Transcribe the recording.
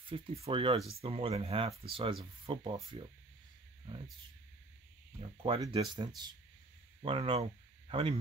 54 yards, it's a little more than half the size of a football field. It's quite a distance. You want to know how many